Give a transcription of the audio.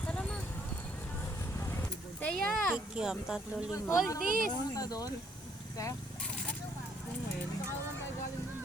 Tara na. Teya, Kikiam, 3 5. Hold this.